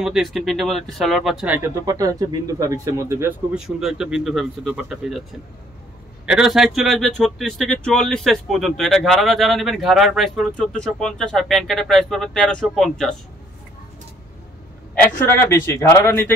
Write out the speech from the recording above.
মধ্যে স্ক্রিন প্রিন্টের মধ্যে একটা সালোয়ার পাচ্ছেন। একটা দোপাট্টা হচ্ছে বিন্দু ফ্যাব্রিক্সের মধ্যে, বেশ খুবই সুন্দর একটা বিন্দু ফ্যাব্রিক্সের দোপাট্টা পেয়ে যাচ্ছেন। এটার সাইজ চলে আসবে 36 থেকে 44 সাইজ পর্যন্ত। এটা ঘাড়ারা যারা নেবেন ঘাড়ার প্রাইস পড়বে 1450 আর প্যান্ট কাটের প্রাইস পড়বে 1350, 100 টাকা বেশি। ঘাড়ারা নিতে।